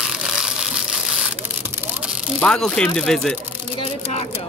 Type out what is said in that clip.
Boggle came to visit. We got a taco.